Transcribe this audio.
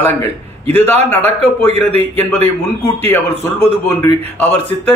களங்கள் இதுதான் நடக்கப் போகிறது என்பதை முன்கூட்டி அவர் சொல்வது போன்று அவர் சித்த.